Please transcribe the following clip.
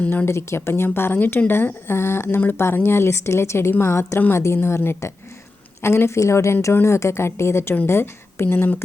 വന്നുകൊണ്ടിരിക്കുക. അപ്പം ഞാൻ പറഞ്ഞിട്ടുണ്ട്, നമ്മൾ പറഞ്ഞ ആ ലിസ്റ്റിലെ ചെടി മാത്രം മതി എന്ന് പറഞ്ഞിട്ട്. അങ്ങനെ ഫിലോഡെൻഡ്രോണും ഒക്കെ കട്ട് ചെയ്തിട്ടുണ്ട്. പിന്നെ നമുക്ക്